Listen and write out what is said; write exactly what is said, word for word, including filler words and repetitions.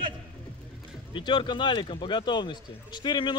Пятерка наликом по готовности. Четыре минуты.